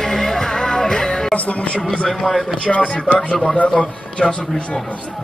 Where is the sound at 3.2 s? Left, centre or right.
Left.